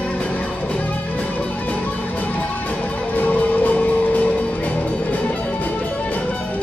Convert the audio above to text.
(no speech)